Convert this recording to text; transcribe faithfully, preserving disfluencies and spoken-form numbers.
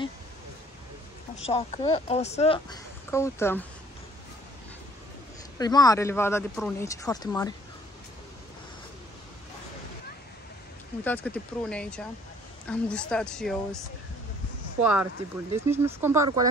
Așa că o să căutăm. E mare livada de prune aici, foarte mare. Uitați câte prune aici. Am gustat și eu, sunt foarte bune. Deci nici nu se compară cu alea.